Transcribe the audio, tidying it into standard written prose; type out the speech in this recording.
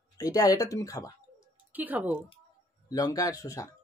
এটা আর এটা তুমি খাবা। কি খাবো? লঙ্কা আর শসা।